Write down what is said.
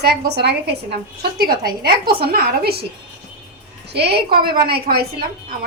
এক বছর আগে খাইছিলাম, সত্যি কথাই, এক বছর না আরো বেশি, সেই কবে বানাই খাওয়াইছিলাম আমার।